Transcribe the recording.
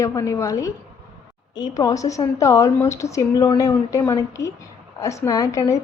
అవ్వనివ్వాలి. ఈ ప్రాసెస్ అంతా ఆల్మోస్ట్ సిమ్లోనే ఉంటే మనకి ఆ స్నాక్ అనేది.